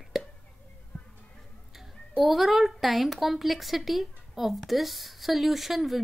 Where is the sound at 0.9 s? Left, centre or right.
Left.